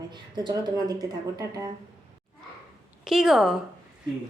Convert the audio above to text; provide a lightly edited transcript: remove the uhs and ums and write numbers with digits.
তো চলো তোমরা দেখতে থাকো, টাটা। কি গো?